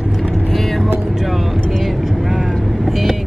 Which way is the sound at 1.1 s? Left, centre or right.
Centre.